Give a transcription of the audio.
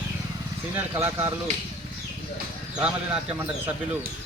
Senior కళాకారులు, గ్రామీణ నాట్య మండలి సభ్యులు.